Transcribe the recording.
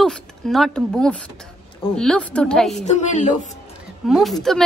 लुफ्त, not मुफ्त। लुफ्त उठाइए। मुफ्त में लुफ्त, मुफ्त में।